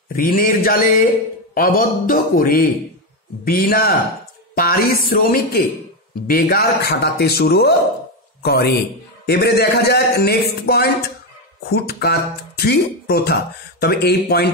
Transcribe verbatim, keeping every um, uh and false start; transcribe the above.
ঋণের জালে আবদ্ধ করে বিনা পারিশ্রমিকে বেগার খাটাতে শুরু করে। এবারে দেখা যাক নেক্সট পয়েন্ট, খুঁটকাঠি প্রথা। তবে এই পয়েন্ট।